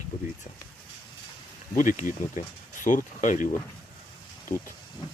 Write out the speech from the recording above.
Подивіться. Буде квітнути. Сорт High River. Тут.